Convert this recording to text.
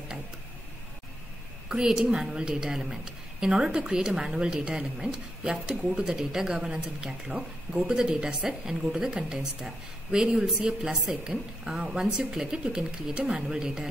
Type. Creating manual data element. In order to create a manual data element, you have to go to the data governance and catalog, go to the dataset and go to the contents tab, where you will see a plus icon. Once you click it, you can create a manual data